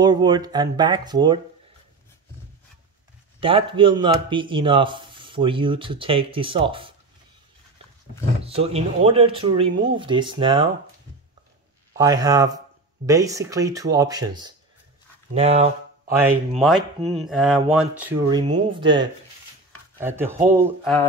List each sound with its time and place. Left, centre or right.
0.0 s speech: centre
3.3 s speech: centre
8.5 s speech: centre
11.9 s speech: centre
16.2 s speech: centre